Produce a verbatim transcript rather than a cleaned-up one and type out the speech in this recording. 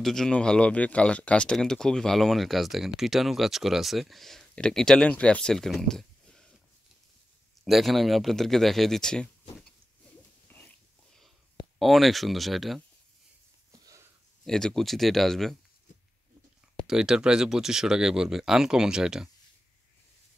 জন্য ভালো হবে। কালার কাজটা কিন্তু খুবই ভালো মানের কাজ, দেখেন পিটানো কাজ করা আছে। এটা ইটালিয়ান ক্র্যাপ সিল্কের মধ্যে। দেখেন আমি আপনাদেরকে দেখাই দিচ্ছি, অনেক সুন্দর শাড়িটা। এই যে কুচিতে এটা আসবে। তো এটার প্রাইসে পঁচিশশো টাকায় পড়বে, আনকমন শাড়িটা।